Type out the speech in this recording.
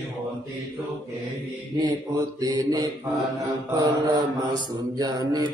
Honti dukkhehi nibbuti nibbānaṃ paramaṃ suññaṃ.